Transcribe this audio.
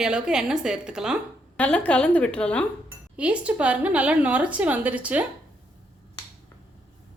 அளவுக்கு எண்ணெய் சேர்த்துக்கலாம். நல்லா கலந்து விட்டுறலாம். ஈஸ்ட் பாருங்கள், நல்லா நுரைச்சி வந்துருச்சு.